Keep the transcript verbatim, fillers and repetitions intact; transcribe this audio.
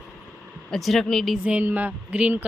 અજરકની ડિઝાઇનમાં ગ્રીન.